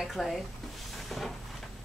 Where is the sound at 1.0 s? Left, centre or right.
Centre.